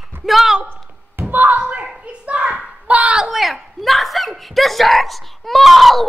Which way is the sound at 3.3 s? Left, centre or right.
Centre.